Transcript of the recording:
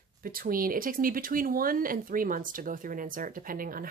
It takes me between 1 and 3 months to go through an insert, depending on